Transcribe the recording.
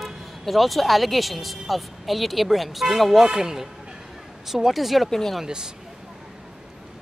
There are also allegations of Elliott Abrams being a war criminal. So what is your opinion on this?